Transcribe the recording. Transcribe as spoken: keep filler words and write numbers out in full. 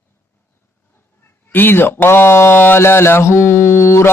ইয ক্বালা লাহু।